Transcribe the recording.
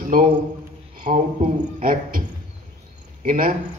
Know how to act in a